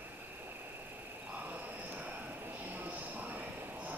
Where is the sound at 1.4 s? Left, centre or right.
Right.